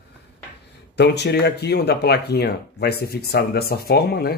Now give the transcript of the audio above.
Então tirei aqui onde a plaquinha vai ser fixada dessa forma, né?